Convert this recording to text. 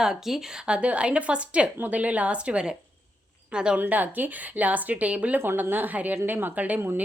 ഉണ്ടാക്കി അത് അതിന്റെ ഫസ്റ്റ് മുതൽ ലാസ്റ്റ് വരെ അതുണ്ടാക്കി ലാസ്റ്റ് ടേബിളിൽ കൊണ്ടുവന്ന് ഹരിയേട്ടന്റെയും മക്കളുടെയും മുന്നിൽ.